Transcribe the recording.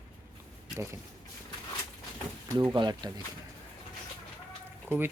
দেখেন ব্লু কালারটা দেখেন, খুবই।